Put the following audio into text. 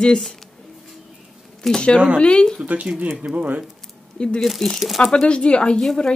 Здесь 1000 рублей. Тут таких денег не бывает. И 2000. А подожди, а евро?